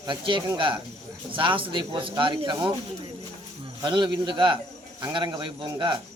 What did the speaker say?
ప్రత్యేకంగా సహస్ర దీపోత్సవ కార్యక్రమం కనుల విందుగా అంగరంగ వైభవంగా.